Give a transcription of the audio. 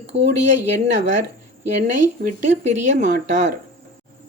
கூடிய என்னவர் என்னை விட்டு பிரிய மாட்டார்.